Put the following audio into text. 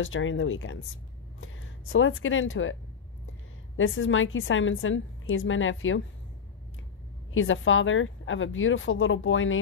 During the weekends. So let's get into it. This is Mikey Simonson. He's my nephew. He's a father of a beautiful little boy named